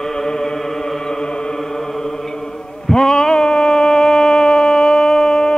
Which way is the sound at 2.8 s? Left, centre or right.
Centre.